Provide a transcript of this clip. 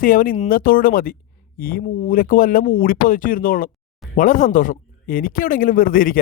സേവനം ഇന്നത്തോടെ മതി. ഈ മൂലക്ക് വല്ല മൂടിപ്പൊതച്ചു ഇരുന്നോളണം. വളരെ സന്തോഷം. എനിക്കെവിടെയെങ്കിലും വെറുതെ ഇരിക്കാൻ.